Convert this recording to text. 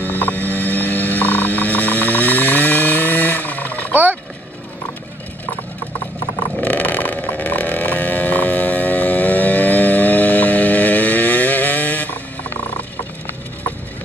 Oi!